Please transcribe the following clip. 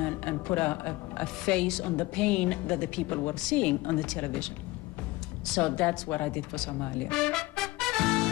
And put a face on the pain that the people were seeing on the television. So that's what I did for Somalia.